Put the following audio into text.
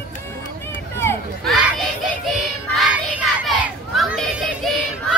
Mati siji, mati kabeh. Mukti siji.